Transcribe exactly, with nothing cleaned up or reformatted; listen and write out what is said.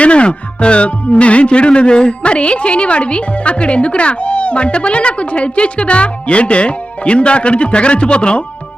నేనా? ఆ, నేనేం చేయడం లేదే. మరేం చేయని వాడివి అక్కడ ఎందుకురా? వంట పనిలో నాకు కొంచెం హెల్ప్ చేయొచ్చు కదా. ఏంటే ఇందాక నుంచి తెగరెచ్చిపోతున్నావు?